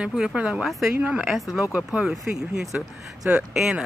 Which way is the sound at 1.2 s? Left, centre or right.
Centre.